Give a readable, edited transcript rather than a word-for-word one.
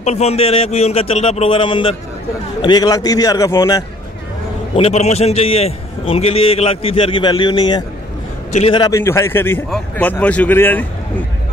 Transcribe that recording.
Apple phone दे रहे हैं, कोई उनका चल रहा प्रोग्राम अंदर। अभी 1,30,000 का फ़ोन है, उन्हें प्रमोशन चाहिए, उनके लिए 1,30,000 की वैल्यू नहीं है। चलिए सर, आप इंजॉय करिए, बहुत बहुत शुक्रिया जी।